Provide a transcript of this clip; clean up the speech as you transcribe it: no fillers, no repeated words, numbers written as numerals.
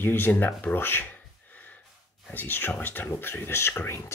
Using that brush as he tries to look through the screen.